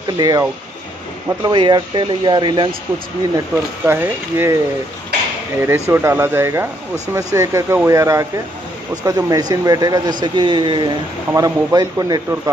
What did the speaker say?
Layout, मतलब Airtel या रिलायंस कुछ भी नेटवर्क का है, ये रेशियो डाला जाएगा। उसमें से एक एक वायर आके उसका जो मशीन बैठेगा, जैसे कि हमारा मोबाइल को नेटवर्क।